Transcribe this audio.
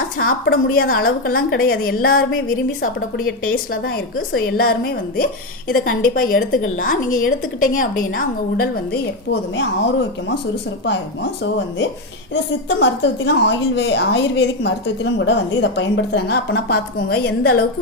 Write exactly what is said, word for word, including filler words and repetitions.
சாப்பிட முடியாத அளவுக்கெல்லாம் கிடையாது. எல்லாருமே விரும்பி சாப்பிடக்கூடிய டேஸ்ட்டில் தான் இருக்குது. ஸோ எல்லாருமே வந்து இதை கண்டிப்பாக எடுத்துக்கலாம். நீங்கள் எடுத்துக்கிட்டீங்க அப்படின்னா உங்கள் உடல் வந்து எப்போதுமே ஆரோக்கியமாக சுறுசுறுப்பாக இருக்கும். ஸோ வந்து இதை சித்த மருத்துவத்திலும் ஆயுர்வே ஆயுர்வேதிக் மருத்துவத்திலும் கூட வந்து இதை பயன்படுத்துகிறாங்க. அப்போனா பார்த்துக்கோங்க எந்த அளவுக்கு.